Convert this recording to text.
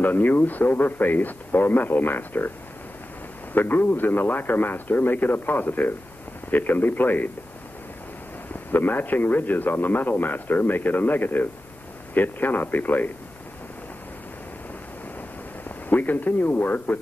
A new silver-faced or metal master. The grooves in the lacquer master make it a positive. It can be played. The matching ridges on the metal master make it a negative. It cannot be played. We continue work with